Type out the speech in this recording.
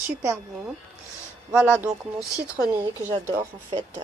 Super bon. Voilà donc mon citronnier que j'adore en fait.